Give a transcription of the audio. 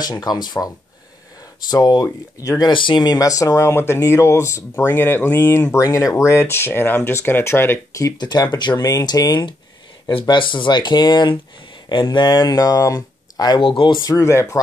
Comes from. So you're going to see me messing around with the needles, bringing it lean, bringing it rich, and I'm just going to try to keep the temperature maintained as best as I can. And then I will go through that